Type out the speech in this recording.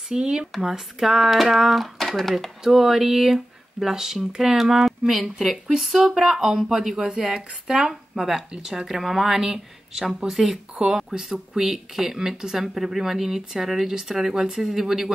Sì, mascara, correttori, blush in crema. Mentre qui sopra ho un po' di cose extra. Vabbè, lì c'è la crema mani, shampoo secco, questo qui che metto sempre prima di iniziare a registrare qualsiasi tipo di